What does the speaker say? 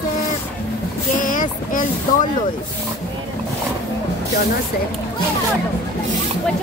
¿Qué es el dolo? Yo no sé. El dolo. Pues.